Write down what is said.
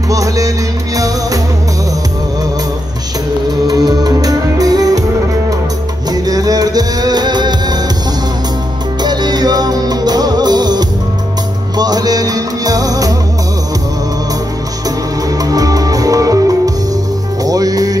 Mahallenin yakışı. Yine nerede geliyorum da mahallenin yakışı. Oy.